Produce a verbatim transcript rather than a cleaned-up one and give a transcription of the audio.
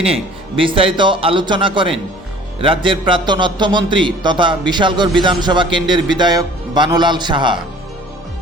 বিস্তারিত আলোচনা করেন রাজ্যের প্রাক্তন অর্থমন্ত্রী তথা বিশালগড় বিধানসভা কেন্দ্রের বিধায়ক ভানুলাল সাহা।